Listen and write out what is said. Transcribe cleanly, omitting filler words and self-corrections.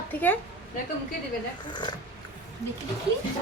থেকে। দেখো, মুখে দিবে, দেখো। দেখি দেখি।